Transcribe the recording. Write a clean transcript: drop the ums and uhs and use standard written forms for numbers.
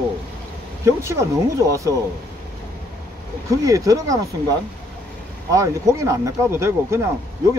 경치가 너무 좋아서 거기에 들어가는 순간, 아, 이제 고기는 안 낚아도 되고 그냥 여기.